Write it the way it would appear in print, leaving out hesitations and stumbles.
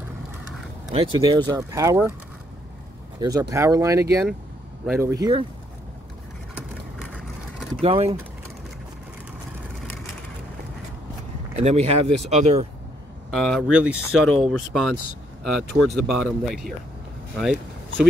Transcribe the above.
All right, so there's our power. There's our power line again, right over here. Keep going. And then we have this other really subtle response towards the bottom right here, right? So we